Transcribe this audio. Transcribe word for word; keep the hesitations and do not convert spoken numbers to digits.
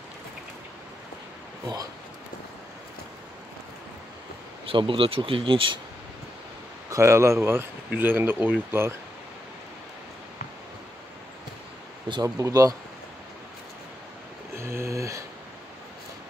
Oh. Mesela burada çok ilginç kayalar var. Üzerinde oyuklar. Mesela burada ee,